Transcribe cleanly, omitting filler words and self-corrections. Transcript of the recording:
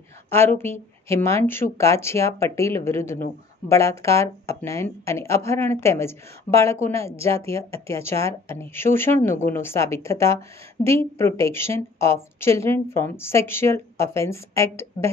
આરોપી હિમાંશુ કાછિયા પટેલ વિરુદ્ધનો બળાત્કાર, અપનયન અને અપહરણ તેમજ બાળકોના જાતીય અત્યાચાર અને શોષણનો ગુનો સાબિત થતા The Protection of Children from Sexual Offence Act.